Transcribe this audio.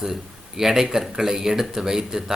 எடை கற்களை எடுத்து வைத்து.